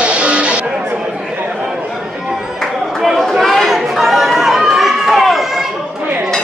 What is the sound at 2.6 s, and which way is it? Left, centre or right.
Chatter, centre.